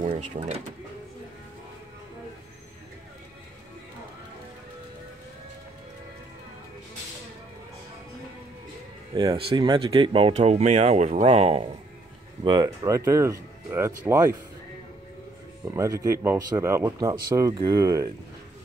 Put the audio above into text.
Instrument. Yeah, see, Magic 8 Ball told me I was wrong. But right there, that's life. But Magic 8 Ball said Outlook not so good.